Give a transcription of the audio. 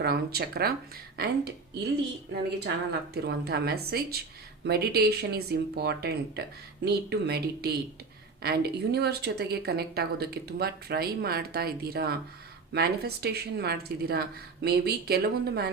Crown chakra. And ಇಲ್ಲಿ ನನಗೆ channel ಆಗ್ತಿರುವಂಥ message, meditation is important, need to meditate. And universe ಜೊತೆಗೆ connect ಆಗೋದಕ್ಕೆ ತುಂಬ ಟ್ರೈ ಮಾಡ್ತಾ ಇದ್ದೀರಾ, ಮ್ಯಾನಿಫೆಸ್ಟೇಷನ್ ಮಾಡ್ತಿದ್ದೀರಾ. ಮೇ ಬಿ ಕೆಲವೊಂದು.